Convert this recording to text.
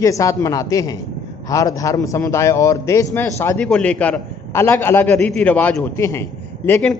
के साथ मनाते हैं। हर धर्म, समुदाय और देश में शादी को लेकर अलग अलग रीति रिवाज होते हैं, लेकिन।